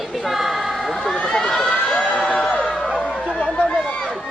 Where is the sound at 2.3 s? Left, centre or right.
Left.